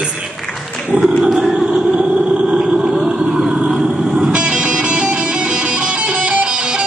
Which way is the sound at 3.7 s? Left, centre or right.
Centre.